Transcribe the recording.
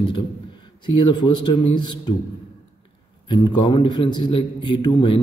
Term. See here the first term is 2 and common difference is like a2 minus.